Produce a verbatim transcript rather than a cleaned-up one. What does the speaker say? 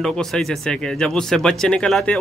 अंडों को सही से सेके। जब उससे बच्चे निकल आते।